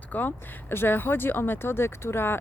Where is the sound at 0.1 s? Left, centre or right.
Left.